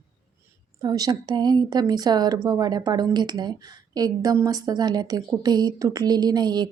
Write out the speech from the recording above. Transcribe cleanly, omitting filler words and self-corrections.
पाहू शकताय इथं मी सर्व वड्या पाडून घेतल्या आहे. एकदम मस्त झाल्या ते, कुठेही तुटलेली नाही. एक.